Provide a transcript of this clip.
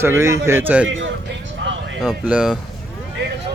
सगळी हेच आहेत आपलं.